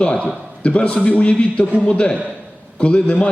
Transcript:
Тепер собі уявіть таку модель, коли немає.